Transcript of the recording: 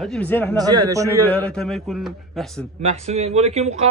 هذه مزيانه، حنا غنديبانيو بها راه ما يكون أحسن. ما أحسن، ولكن.